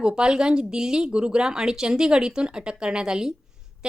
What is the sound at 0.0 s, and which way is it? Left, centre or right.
A woman's voice, centre.